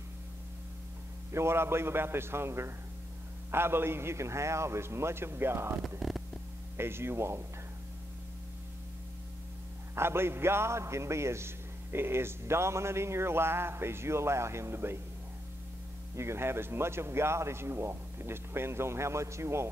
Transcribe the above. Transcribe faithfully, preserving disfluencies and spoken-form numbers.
You know what I believe about this hunger? I believe you can have as much of God as you want. I believe God can be as, as dominant in your life as you allow Him to be. You can have as much of God as you want. It just depends on how much you want.